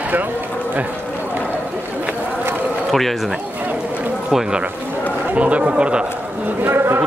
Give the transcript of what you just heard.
とりあえずね、公園から。問題はここからだ。どこ。